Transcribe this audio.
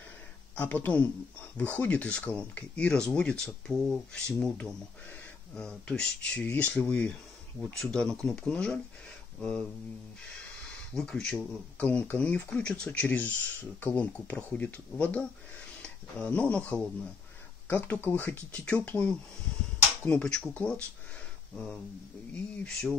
А потом выходит из колонки и разводится по всему дому. То есть, если вы вот сюда на кнопку нажали, выключил, колонка не включится, через колонку проходит вода, но она холодная. Как только вы хотите теплую, кнопочку клац, и все.